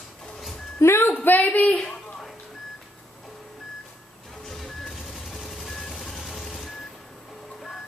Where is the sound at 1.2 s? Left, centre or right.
Left.